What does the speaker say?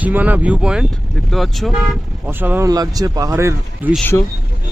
সীমানা view point দেখতে পাচ্ছ, অসাধারণ লাগছে পাহাড়ের দৃশ্য।